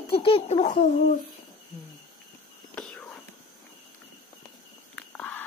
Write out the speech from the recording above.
একদম সহজ।